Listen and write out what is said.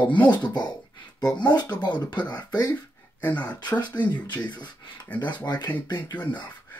But most of all, to put our faith and our trust in you, Jesus. And that's why I can't thank you enough.